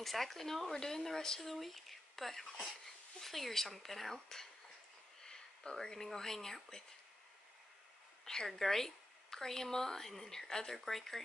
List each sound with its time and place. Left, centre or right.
0.0 s speech: centre
8.3 s a woman's voice: centre